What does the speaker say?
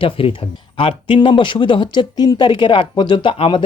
Free থাকবে। আর 3 নম্বর সুবিধা হচ্ছে 3 তারিখের আগ পর্যন্ত আমাদের।